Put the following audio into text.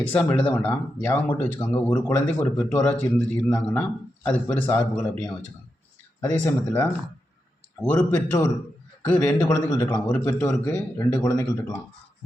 Example எழுத வேண்டாம், யாவை மட்டும் வச்சுக்கோங்க. ஒரு குழந்தைக்கு ஒரு பெற்றோராச்சும் இருந்தாங்கன்னா அதுக்கு பேர் சார்புகள் அப்படின்னு வச்சுக்கோங்க. அதே சமயத்தில் ஒரு பெற்றோருக்கு ரெண்டு குழந்தைகள் இருக்கலாம். ஒரு பெற்றோருக்கு ரெண்டு குழந்தைகள் இருக்கலாம்.